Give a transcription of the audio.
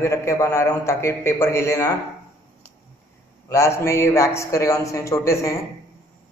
रख के बना रहा हूँ ताकि पेपर हिले ना। लास्ट में ये वैक्स क्रेयॉन्स हैं, छोटे से हैं।